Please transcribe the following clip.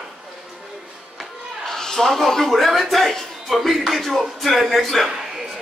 So I'm going to do whatever it takes for me to get you up to that next level.